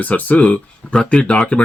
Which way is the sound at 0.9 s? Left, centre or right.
Left.